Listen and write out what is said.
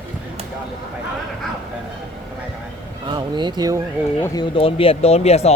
อ้าวนี้ทิวโอ้โหทิวโดนเบียดโดนเบียดส